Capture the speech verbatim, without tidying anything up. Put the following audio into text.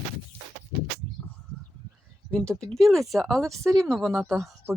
Він то підбілиться, але все рівно вона та.